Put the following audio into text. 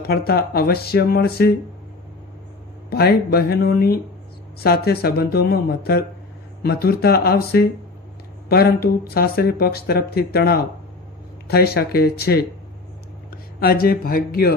સફળતા અવશ્ય મળશે. ભાઈ બહેનોની સાથે સંબંધોમાં મધુરતા આવશે, પરંતુ સાસરી પક્ષ તરફથી તણાવ થઈ શકે છે. આજે ભાગ્ય.